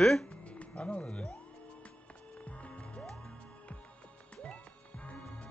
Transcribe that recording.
Do? I know they do.